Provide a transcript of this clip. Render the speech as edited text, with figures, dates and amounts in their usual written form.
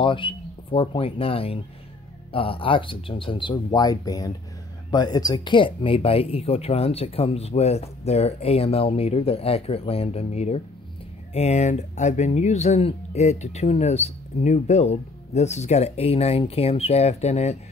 Bosch 4.9 oxygen sensor, wideband. But it's a kit made by Ecotrons. It comes with their AML meter, their accurate lambda meter. And I've been using it to tune this new build. This has got an A9 camshaft in it.